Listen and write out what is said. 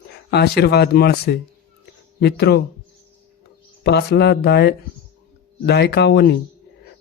આશીર્વાદ મળશે. મિત્રો, પાછલા દાયકાઓની.